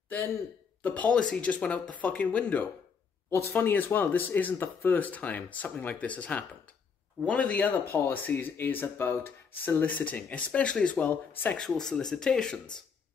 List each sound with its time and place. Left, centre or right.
0.1 s speech: left
11.5 s speech: centre